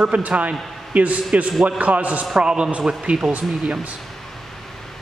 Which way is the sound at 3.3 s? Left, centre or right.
Right.